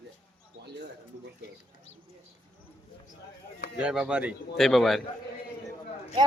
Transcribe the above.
જય બાબારી. જય બાબારી.